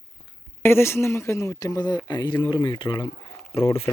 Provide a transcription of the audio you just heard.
ഏകദേശം നമുക്ക് 150-200 മീറ്ററോളം റോഡ്.